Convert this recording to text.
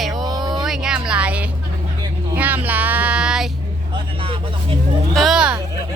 โอ้ย งามหลาย งามหลาย เออ